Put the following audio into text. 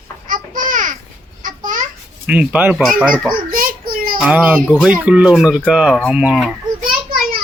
அப்பா, அப்பா. ம், பாருப்பா பாருப்பா. குகைக்குள்ள. குகைக்குள்ள ஒன்று இருக்கா? ஆமாம். குகைக்குள்ள.